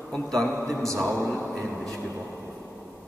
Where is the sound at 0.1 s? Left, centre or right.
Centre.